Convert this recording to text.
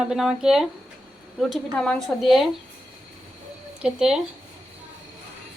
আমাকে রুটি পিঠা মাংস দিয়ে খেতে।